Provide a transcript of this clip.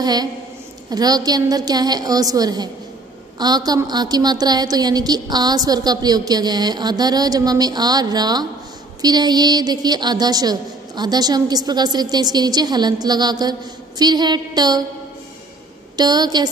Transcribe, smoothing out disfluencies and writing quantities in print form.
है, र के अंदर क्या है, अस्वर है, आ की मात्रा है तो यानी कि आ स्वर का प्रयोग किया गया है। आधा र जमा में आ रा। फिर है ये देखिए आधा श, आधा श हम किस प्रकार से लिखते हैं, इसके नीचे हलंत लगाकर। फिर है ट, ट।